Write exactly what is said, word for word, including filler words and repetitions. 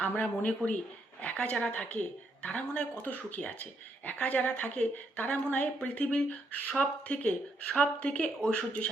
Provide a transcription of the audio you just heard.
আমরা মনে করি একা যারা থাকে তারা মনে হয় কত সুখী আছে, একা যারা থাকে তারা মনে হয় পৃথিবীর সব থেকে সব থেকে ঐশ্বর্যশালী।